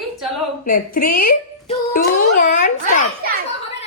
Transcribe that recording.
চলো। নে, 3, 2, 1, start.